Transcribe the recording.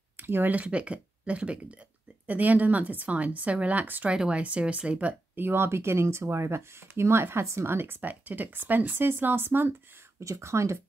You're a little bit, at the end of the month, it's fine. So relax straight away, seriously. But you are beginning to worry about, you might have had some unexpected expenses last month, which have kind of